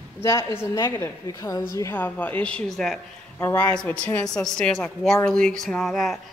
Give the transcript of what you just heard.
That is a negative because you have issues that arise with tenants upstairs, like water leaks and all that.